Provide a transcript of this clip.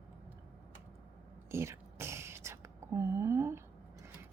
이렇게 잡고.